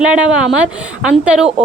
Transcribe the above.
మాట్లాడావా Amar? అంతరు.